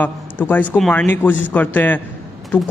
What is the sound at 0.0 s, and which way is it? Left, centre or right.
A man's voice, left.